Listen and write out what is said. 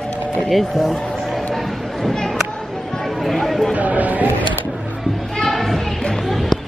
It is though.